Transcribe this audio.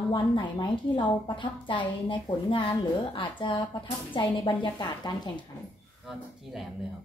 รางวัลไหนไหมที่เราประทับใจในผลงานหรืออาจจะประทับใจในบรรยากาศการแข่งขัน ก็ที่แหลมเลยครับ